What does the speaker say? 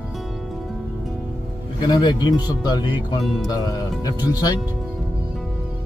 You can have a glimpse of the lake on the left hand side.